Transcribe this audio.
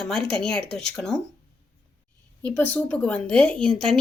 மாதிரி தனியாக எடுத்து வச்சுக்கணும். இப்போ சூப்புக்கு வந்து இந்த தண்ணி.